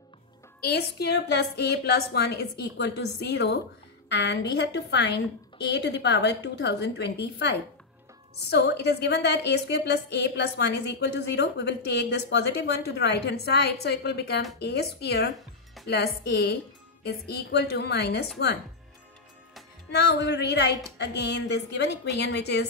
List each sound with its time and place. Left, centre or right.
0.6 s a woman's voice: left
19.9 s a woman's voice: left